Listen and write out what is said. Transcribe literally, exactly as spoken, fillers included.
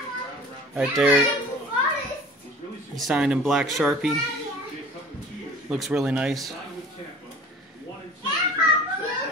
Right there. He signed in black Sharpie. Looks really nice.